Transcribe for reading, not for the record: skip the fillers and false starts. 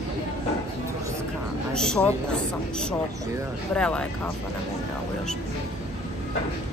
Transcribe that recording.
U šoku sam, u šoku. Vrela je kafa, ne mogu ja ovo još.